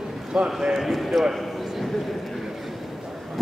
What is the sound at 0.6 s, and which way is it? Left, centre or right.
A man's voice, centre.